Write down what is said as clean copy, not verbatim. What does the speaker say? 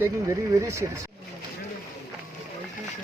Taking very very serious.